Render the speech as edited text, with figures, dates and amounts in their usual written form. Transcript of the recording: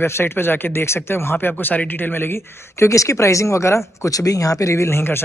Website पे जाके देख सकते हैं, वहाँ पे आपको सारी डिटेल मिलेगी, क्योंकि इसकी प्राइसिंग वगैरह कुछ भी यहाँ पे रिवील नहीं कर सकते।